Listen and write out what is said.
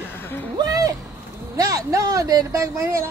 What? Not knowing that in the back of my head.